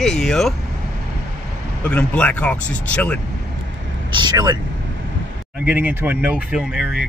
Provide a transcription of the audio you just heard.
Hey, yo. Look at them Blackhawks just chilling. Chilling. I'm getting into a no film area,